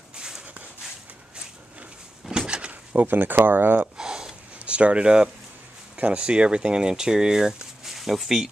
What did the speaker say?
Open the car up, start it up, kind of see everything in the interior. No feet.